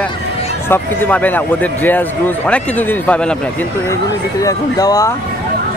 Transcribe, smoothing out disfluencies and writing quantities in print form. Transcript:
সব কিছু পাবেন, ওদের ড্রেস ড্রুস অনেক কিছু জিনিস পাবেন আপনারা, কিন্তু এইগুলির ভিতরে এখন যাওয়া।